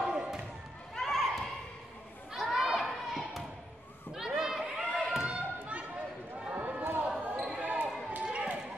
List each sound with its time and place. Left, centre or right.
0.0 s a sound: centre
0.9 s children playing: centre
2.3 s thump: centre
4.1 s a sound: centre
6.5 s run: right
7.1 s basketball bounce: centre
7.6 s basketball bounce: right
8.3 s run: right